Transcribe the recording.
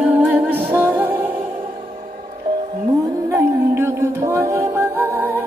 Em say, muốn anh được thoải mái.